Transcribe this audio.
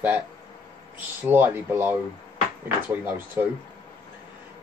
That slightly below, in between those two.